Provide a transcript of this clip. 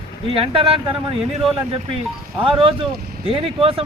ఈ అంటరానితనం మనం ఎన్ని రోజులు అని చెప్పి ఆ రోజు దేనికోసం.